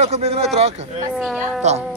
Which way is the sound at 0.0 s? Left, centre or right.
Centre.